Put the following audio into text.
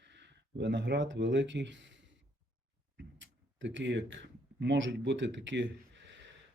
Виноград великий, такий, як можуть бути такі.